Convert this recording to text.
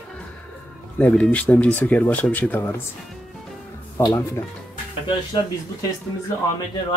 Ne bileyim, işlemciyi söker başka bir şey takarız. Falan filan. Arkadaşlar, biz bu testimizi AMD.